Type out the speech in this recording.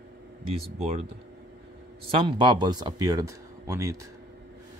This board. Some bubbles appeared on it.